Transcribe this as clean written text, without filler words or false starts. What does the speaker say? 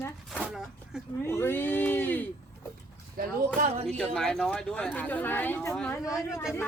เอาเหรอ อุ้ย จะรู้ก็ มีจดหมายน้อยด้วยอ่านจดหมายน้อย จดหมายน้อยด้วย